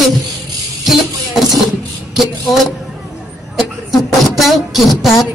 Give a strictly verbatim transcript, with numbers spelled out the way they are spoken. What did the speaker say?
¿Qué les voy a decir? Que hoy el presupuesto que está